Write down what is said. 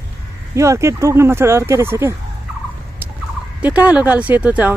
यो अर्कै टोक्ने मच्छर अर्कै रहेछ क्या। त्यो कालो कालो सेतो चाहिँ।